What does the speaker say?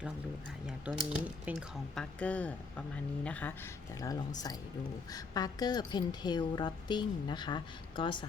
ลองดูอย่างตัวนี้เป็นของ Parker ประมาณนี้นะคะแต่เราลองใส่ดู Parker Pentel Rotting นะคะ ก็สา